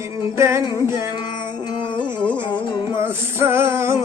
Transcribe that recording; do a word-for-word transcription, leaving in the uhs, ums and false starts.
Dengem olmazsa.